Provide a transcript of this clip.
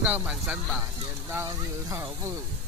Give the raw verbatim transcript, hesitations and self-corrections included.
到满山把，剪刀石头布。